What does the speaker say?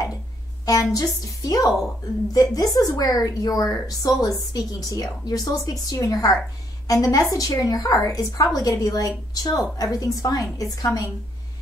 And just feel that this is where your soul is speaking to you. Your soul speaks to you in your heart. And the message here in your heart is probably going to be like, chill, everything's fine. It's coming.